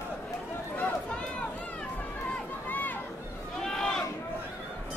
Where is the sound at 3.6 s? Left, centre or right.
Centre.